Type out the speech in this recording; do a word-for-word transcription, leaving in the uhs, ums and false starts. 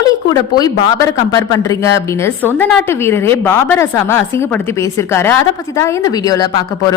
கூட போய் பாபரை கம்பேர் பண்றீங்க அப்படின்னு சொந்த நாட்டு வீரரே பாபர் அசாம அசிங்கப்படுத்தி பேசியிருக்காரு. அதை பத்தி தான் இந்த வீடியோல பார்க்க போறோம்.